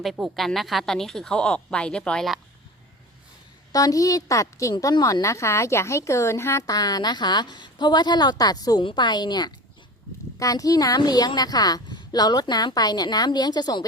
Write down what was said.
ไปปลูกกันนะคะ ตอนนี้คือเขาออกใบเรียบร้อยละ ตอนที่ตัดกิ่งต้นหม่อนนะคะ อย่าให้เกิน 5 ตานะคะ เพราะว่าถ้าเราตัดสูงไปเนี่ย การที่น้ำเลี้ยงนะคะ เราลดน้ำไปเนี่ยน้ำเลี้ยงจะส่งไป